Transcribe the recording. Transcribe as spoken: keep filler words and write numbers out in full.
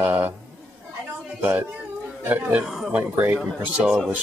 Uh, but it, it went great, and Priscilla was